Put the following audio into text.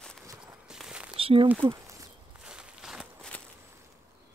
Šņāmku.